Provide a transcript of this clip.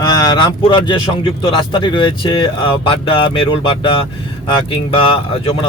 রামপুরার যে সংযুক্ত রাস্তাটি রয়েছে, বাড্ডা, মেরুল বাড্ডা কিংবা যমুনা।